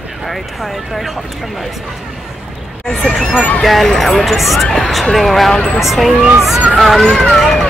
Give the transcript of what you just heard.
Very tired, very hot and very sweaty. We're in Central Park again and we're just chilling around on the swings.